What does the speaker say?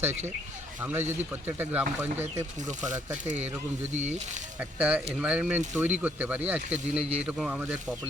আছে। আমরা যদি প্রত্যেকটা গ্রাম পঞ্চায়েতে পুরো ফারাক্কাতে এরকম যদি একটা এনভায়রনমেন্ট তৈরি করতে পারি, আজকের দিনে যেরকম আমাদের পপুলেশন।